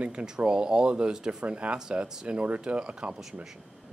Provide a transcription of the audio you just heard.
And control all of those different assets in order to accomplish a mission.